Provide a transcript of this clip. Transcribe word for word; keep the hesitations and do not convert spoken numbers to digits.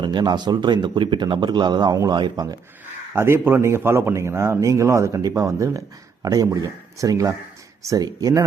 நான் சொல்கிற இந்த குறிப்பிட்ட நபர்களால் தான் அவங்களும் ஆயிருப்பாங்க. அதே போல் நீங்கள் ஃபாலோ பண்ணீங்கன்னா நீங்களும் அதை கண்டிப்பாக வந்து அடைய முடியும். சரிங்களா? சரி, என்ன?